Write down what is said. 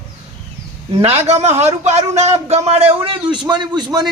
ના ગમે હારું પારું ના ગમાડે એવું નહીં, દુશ્મની બુશ્મની.